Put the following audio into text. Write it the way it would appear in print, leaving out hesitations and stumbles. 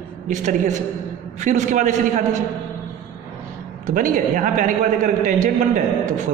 इस तरीके से। फिर उसके बाद ऐसे दिखा दीजिए तो बन गया। यहाँ पे आने के बाद अगर टेंजेंट बन रहा है तो।